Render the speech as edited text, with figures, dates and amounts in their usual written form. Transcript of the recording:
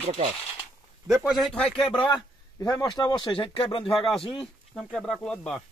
Pra cá. Depois a gente vai quebrar e vai mostrar a vocês. A gente quebrando devagarzinho, vamos quebrar com o lado de baixo.